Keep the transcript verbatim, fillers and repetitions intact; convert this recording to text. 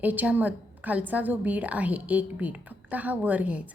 याच्या मध खालचा जो बीड आहे एक बीड फक्त हा वर घ्यायचा.